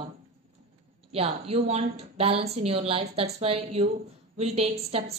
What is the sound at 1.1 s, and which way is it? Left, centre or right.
A woman's voice, right.